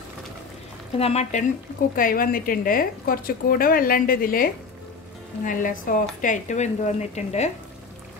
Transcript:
അപ്പോൾ മട്ടൺ കുക്കായി വന്നിട്ടുണ്ട്. കുറച്ച് കൂടെ വെള്ളമുണ്ട് ഇതിൽ. നല്ല സോഫ്റ്റായിട്ട് വെന്ത് വന്നിട്ടുണ്ട്.